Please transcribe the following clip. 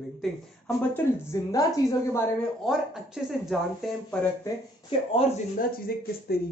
Thing. हम बच्चों जिंदा चीजों के बारे में और अच्छे से जानते हैं, परखते हैं कि और जिंदा चीजें किस तरीके।